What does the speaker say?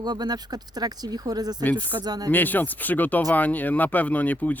Mogłoby na przykład w trakcie wichury zostać Więc uszkodzone. miesiąc przygotowań na pewno nie pójdzie.